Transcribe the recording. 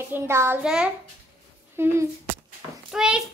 डाल दे। तो एक।